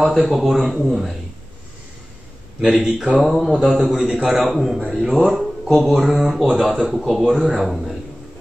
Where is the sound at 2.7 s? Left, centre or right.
Centre.